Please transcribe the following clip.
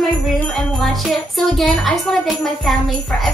My room and watch it. So again, I just want to thank my family for